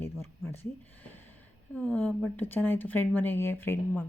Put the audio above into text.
ಇದು ವರ್ಕ್ ಮಾಡಿಸಿ. ಬಟ್ ಚೆನ್ನಾಗಿತ್ತು. ಫ್ರೆಂಡ್ ಮನೆಗೆ ಫ್ರೆಂಡ್.